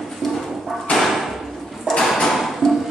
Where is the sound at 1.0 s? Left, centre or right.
Centre.